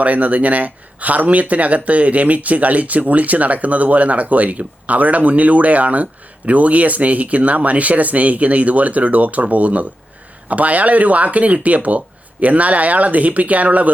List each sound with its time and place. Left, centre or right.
0.0 s speech: right